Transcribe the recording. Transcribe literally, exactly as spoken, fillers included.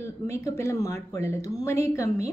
Makeup ಎಲ್ಲ ಮಾಡ್ಕೊಳ್ಳಲ್ಲ, ತುಂಬಾ ಕಮ್ಮಿ.